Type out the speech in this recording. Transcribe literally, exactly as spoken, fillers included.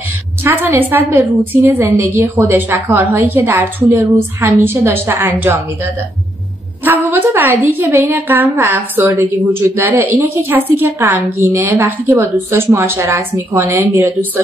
حتی نسبت به روتین زندگی خودش و کارهایی که در طول روز همیشه داشته انجام می‌داده. تفاوت بعدی که بین غم و افسردگی وجود داره اینه که کسی که غمگینه وقتی که با دوستاش معاشرت می‌کنه، می‌ره دوستاش.